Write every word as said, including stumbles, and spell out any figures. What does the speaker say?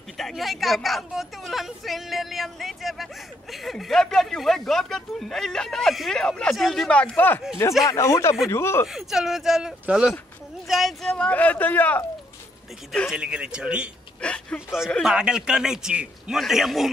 पिता नहीं काका, हम बहुत उलहन सुन लेली, हम नहीं जेबै। गे बेटी, ओइ गप के तू नहीं लेना थी अपना दिल दिमाग पर। मेहमान अहूँ तऽ बुझू। चलू चलू चलो। जाइ छै बाबू। गे दैया। देखी तऽ चलि गेलै छौड़ी। पागल कनै छी, मन तऽ मुँह।